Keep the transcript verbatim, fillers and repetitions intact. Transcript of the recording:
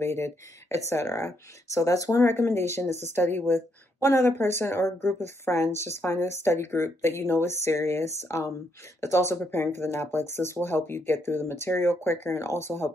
Et cetera. So that's one recommendation, is to study with one other person or a group of friends. Just find a study group that you know is serious, um, that's also preparing for the NAPLEX. This will help you get through the material quicker and also help